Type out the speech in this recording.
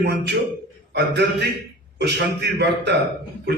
মঞ্চ আধ্যাত্মিক ও শান্তির বার্তা।